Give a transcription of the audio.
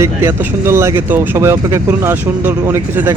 দেখতে এত সুন্দর লাগে। তো সবাই অপেক্ষা করুন, আর সুন্দর অনেক কিছু দেখা।